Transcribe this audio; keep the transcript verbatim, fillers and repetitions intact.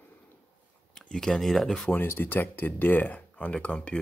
You can hear that the phone is detected there on the computer.